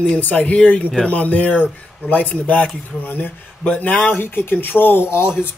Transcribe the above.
The inside here, you can put them on there, or lights in the back, you can put them on there. But now he can control all his